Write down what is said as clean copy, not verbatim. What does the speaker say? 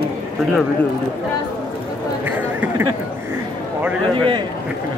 Video video video. पहुंच गए।